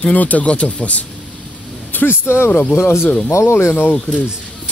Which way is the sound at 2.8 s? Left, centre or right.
Left.